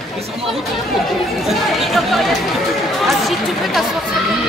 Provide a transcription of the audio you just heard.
Ah, si tu peux t'asseoir, s'il te plaît.